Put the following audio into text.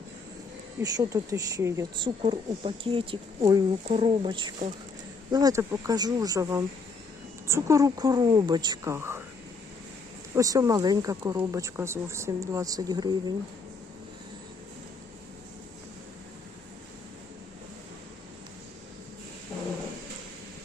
І що тут іще є? Цукор у пакеті, ой, у коробочках. Давайте покажу вже вам. Цукор у коробочках. Ось маленька коробочка зовсім 20 гривень.